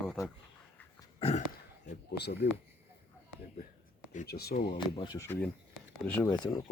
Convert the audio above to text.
Отак, як посадив, якби тимчасово, але бачу, що він приживеться. Ну,